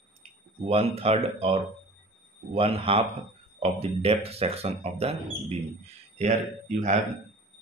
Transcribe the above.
1/3 or 1/2 of the depth section of the beam. Here you have